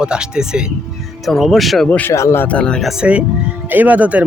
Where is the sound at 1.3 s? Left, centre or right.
Centre.